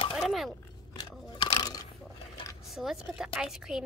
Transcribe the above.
What am I looking for? So let's put the ice cream.